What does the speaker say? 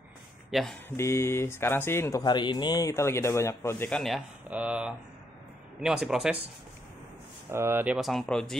Ya, di sekarang sih untuk hari ini kita lagi ada banyak proyekan ya. Ini masih proses. Dia pasang proji.